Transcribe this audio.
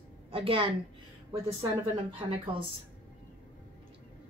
Again, with the Seven of Pentacles.